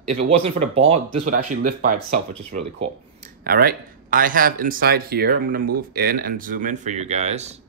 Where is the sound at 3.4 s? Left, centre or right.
Right.